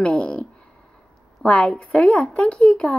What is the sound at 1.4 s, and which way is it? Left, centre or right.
A woman's voice, centre.